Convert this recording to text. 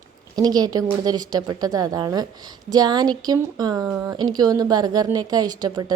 എനിക്ക് ഏറ്റവും കൂടുതൽ ഇഷ്ടപ്പെട്ടത് അതാണ്. ജാനിക്കും എനിക്ക് തോന്നുന്നു ബർഗറിനേക്കാൾ ഇഷ്ടപ്പെട്ടത്.